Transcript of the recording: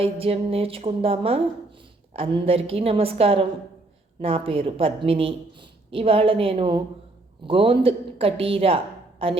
వైద్యం నేర్చుకుందామా? అందరికీ నమస్కారం. నా పేరు పద్మిని. ఇవాళ నేను గోంద్ కటీరా అనే